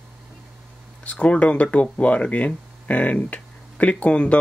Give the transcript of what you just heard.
Scroll down the top bar again and click on the